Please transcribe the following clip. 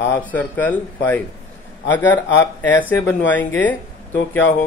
Half circle 5। अगर आप ऐसे बनवाएंगे तो क्या होगा?